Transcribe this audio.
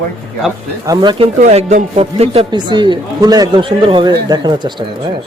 আমরা কিন্তু একদম প্রত্যেকটা পিসি খুলে একদম সুন্দরভাবে দেখানোর চেষ্টা করবো। হ্যাঁ।